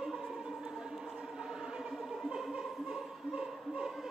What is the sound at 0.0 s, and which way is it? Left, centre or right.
Music, centre.